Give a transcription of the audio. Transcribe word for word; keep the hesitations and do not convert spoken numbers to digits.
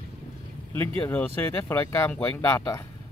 Linh kiện rờ xê test flycam của anh Đạt ạ.